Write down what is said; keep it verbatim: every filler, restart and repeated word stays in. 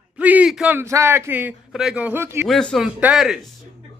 Please come to Tire King, cause they gonna hook you with some thirties.